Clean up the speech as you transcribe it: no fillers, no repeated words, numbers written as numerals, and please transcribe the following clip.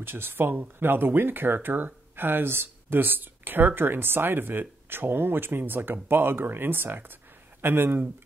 Which is feng. Now the wind character has this character inside of it, chong, which means like a bug or an insect, and then